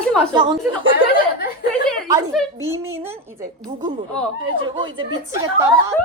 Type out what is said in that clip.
마셔. 야, 대신 아니 미미는 이제 녹음으로 해주고 이제 미치겠다만.